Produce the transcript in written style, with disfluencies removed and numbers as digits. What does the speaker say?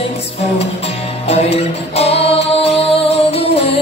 Are you all the way?